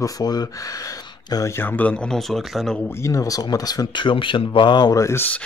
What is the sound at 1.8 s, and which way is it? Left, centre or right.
Speech, left.